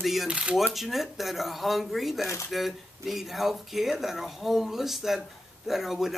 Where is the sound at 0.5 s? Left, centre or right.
Centre.